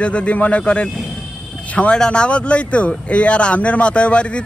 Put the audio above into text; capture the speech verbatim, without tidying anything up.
যদি মনে করেন সময়টা না বদলাই তো এই আর আমনের মাথায় বাড়ি দিত।